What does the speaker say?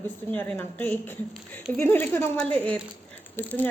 Gusto niya rin ng cake. Binili ko ng maliit. Gusto niya.